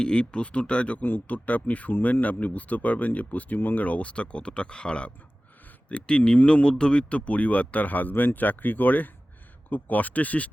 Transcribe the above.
এই প্রশ্নটা যখন উত্তরটা আপনি শুনবেন না, আপনি বুঝতে পারবেন যে পশ্চিমবঙ্গের অবস্থা কতটা খারাপ। একটি নিম্ন মধ্যবিত্ত পরিবার, তার হাজব্যান্ড চাকরি করে, খুব কষ্টে সৃষ্টে।